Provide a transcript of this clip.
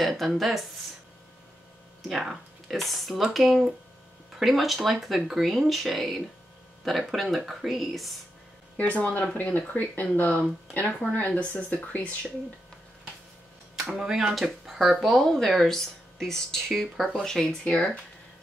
Than this. Yeah, it's looking pretty much like the green shade that I put in the crease. Here's the one that I'm putting in the inner corner, and this is the crease shade. I'm moving on to purple. There's these two purple shades here.